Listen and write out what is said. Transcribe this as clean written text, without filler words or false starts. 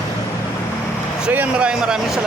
So yan, maraming maraming salamat.